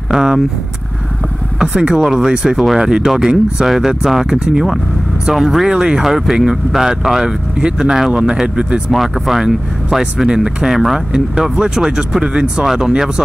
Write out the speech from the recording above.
I think a lot of these people are out here dogging, so let's continue on. So I'm really hoping that I've hit the nail on the head with this microphone placement in the camera. And I've literally just put it inside on the other side.